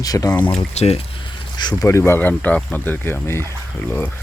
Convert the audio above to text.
সেটা আমার হচ্ছে সুপারি বাগানটা আপনাদেরকে আমি হলো।